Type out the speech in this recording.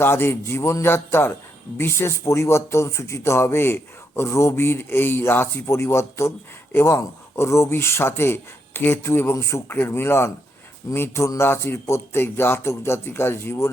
তাদের জীবনযাত্রার বিশেষ পরিবর্তন সূচিত হবে রবির এই রাশি পরিবর্তন এবং রবির সাথে কেতু এবং শুক্রের মিলন। মিথুন রাশির প্রত্যেক জাতক জাতিকার জীবনে।